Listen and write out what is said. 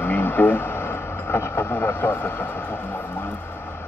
Minte, căci pădurea toată s-a făcut mormânt.